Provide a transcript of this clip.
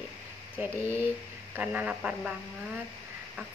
Jadi karena lapar banget, aku